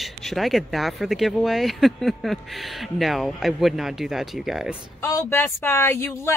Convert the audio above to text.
Should I get that for the giveaway? No, I would not do that to you guys. Oh, Best Buy, you let